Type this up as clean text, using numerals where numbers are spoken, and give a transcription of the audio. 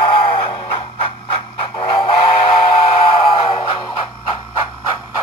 (no speech)